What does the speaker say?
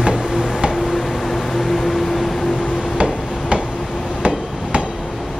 (no speech)